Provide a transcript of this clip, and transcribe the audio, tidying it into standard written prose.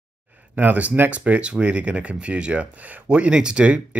Now this next bit's really going to confuse you. What you need to do